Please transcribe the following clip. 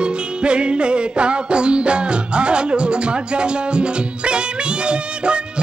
పెళ్ళే కాకుండా ఆలు మగలం. ప్రేమే.